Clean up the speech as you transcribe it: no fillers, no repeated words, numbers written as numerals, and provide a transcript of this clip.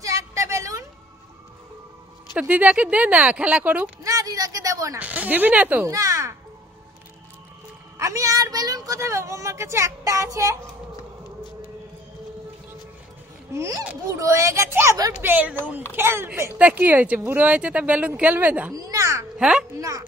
একটা বেলুন। তো দিদাকে দে না, খেলা করুক। না, দিদাকে দেবো না। দিবি না তো? না, আমি আর বেলুন কোথায় পাবো? আমার কাছে একটা আছে। বুড়ো হয়ে গেছে, আবার বেলুন খেলবে। তা কি হয়েছে, বুড়ো হয়েছে তা বেলুন খেলবে না? না। হ্যাঁ? না।